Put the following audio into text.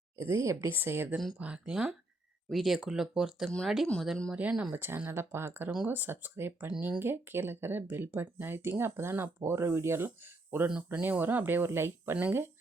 இது எப்படி செய்கிறதுன்னு பார்க்கலாம். வீடியோக்குள்ளே போகிறதுக்கு முன்னாடி முதல் முறையாக நம்ம சேனலை பார்க்குறவங்க சப்ஸ்கிரைப் பண்ணிங்க, கீழே இருக்கிற பெல் பட்டன் அழுத்திங்க. அப்போ தான் நான் போடுற வீடியோலாம் உடனுக்குடனே வரும். அப்படியே ஒரு லைக் பண்ணுங்கள்.